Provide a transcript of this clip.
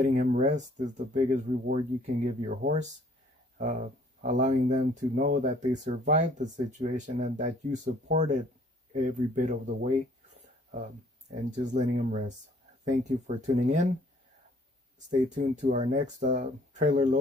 Letting him rest is the biggest reward you can give your horse, allowing them to know that they survived the situation and that you supported every bit of the way, and just letting them rest. Thank you for tuning in. Stay tuned to our next trailer load.